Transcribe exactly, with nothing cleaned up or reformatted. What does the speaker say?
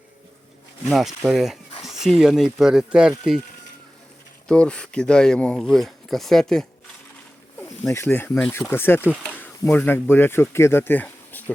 Наш пересіяний, перетертий торф кидаємо в касети. Знайшли меншу касету, можна бурячок кидати.